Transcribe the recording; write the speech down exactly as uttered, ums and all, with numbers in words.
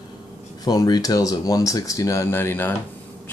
Phone retails at one sixty-nine ninety-nine.